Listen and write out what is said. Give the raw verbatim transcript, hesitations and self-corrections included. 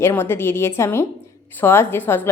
এর মধ্যে দিয়ে দিয়েছি আমি সস, যে সসগুলো।